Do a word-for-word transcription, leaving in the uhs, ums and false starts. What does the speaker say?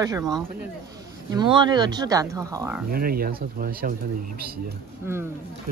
是吗？你摸这个质感特好玩。你看这颜色图案像不像那鱼皮？嗯。